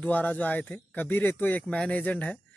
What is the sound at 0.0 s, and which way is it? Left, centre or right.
Speech, left.